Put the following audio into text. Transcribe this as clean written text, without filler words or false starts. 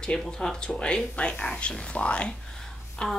Tabletop toy by Actionfly.